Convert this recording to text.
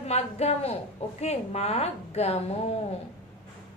మగ్గము. Okay, మగ్గము.